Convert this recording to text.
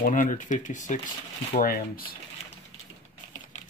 156 grams.